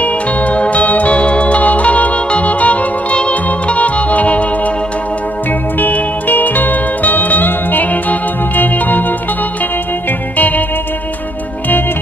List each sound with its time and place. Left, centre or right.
0.0 s music: left
5.8 s music: left
10.3 s music: left